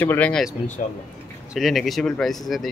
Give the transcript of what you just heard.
रहेगा इसमें इंशाल्लाह। चलिए नेगोशिएबल प्राइसेस है।